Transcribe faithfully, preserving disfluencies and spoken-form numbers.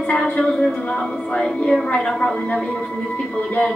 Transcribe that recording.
Have children, and I was like, yeah, right, I'll probably never hear from these people again.